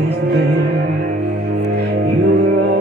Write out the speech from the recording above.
There. You were.